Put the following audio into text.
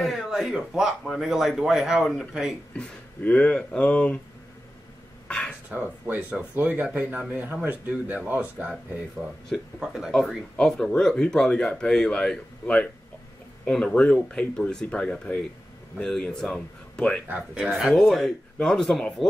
Like he a flop, my nigga, like Dwight Howard in the paint. Yeah. That's tough. Wait, so Floyd got paid 9 million. How much dude that lost got paid for? Shit. Probably like 3. Off the rip, he probably got paid like on the real papers, he probably got paid a million something. But after tax. Floyd, no, I'm just talking about Floyd.